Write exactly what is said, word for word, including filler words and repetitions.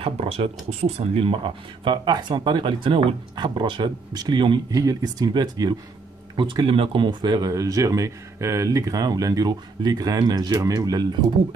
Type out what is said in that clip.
حب الرشاد خصوصا للمرأة. فأحسن طريقه لتناول حب الرشاد بشكل يومي هي الاستنبات ديالو، وتكلمنا comment faire germer les graines ولا نديرو les graines germées ولا الحبوب.